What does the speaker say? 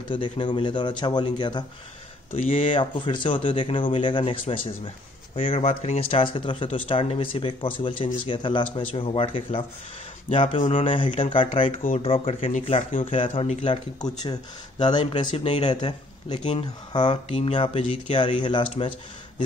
हुए देखने को मिले था और अच्छा बॉलिंग किया था। तो ये आपको फिर से होते हुए देखने को मिलेगा नेक्स्ट मैचेस में। वही अगर बात करेंगे स्टार्स की तरफ से, तो स्टार ने भी सिर्फ एक पॉसिबल चेंजेस किया था लास्ट मैच में होबार्ट के खिलाफ, जहाँ पे उन्होंने हिल्टन कार्टराइट को ड्रॉप करके निक लार्किन को खिलाया था और निक लार्किन कुछ ज़्यादा इंप्रेसिव नहीं रहे थे, लेकिन हाँ टीम यहाँ पे जीत के आ रही है लास्ट मैच।